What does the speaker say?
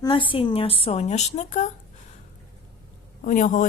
Насіння соняшника. У нього.